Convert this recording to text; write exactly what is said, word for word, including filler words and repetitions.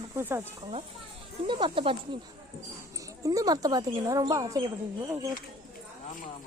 புதுசாக வச்சுக்கோங்க. இந்த மரத்தை பார்த்தீங்கன்னா இந்த மரத்தை பார்த்தீங்கன்னா ரொம்ப ஆச்சரியப்படுவீங்க. இது.